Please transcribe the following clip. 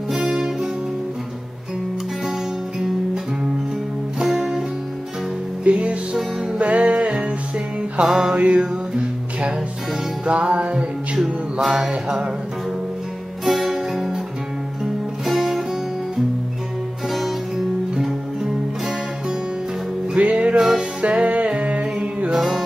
It's amazing how you can speak right to my heart. Without saying a